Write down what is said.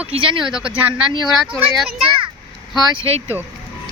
কি জানি, ওই দেখো ঝান্ডা নিয়ে ওরা চলে যাচ্ছে। হয় সেই তো।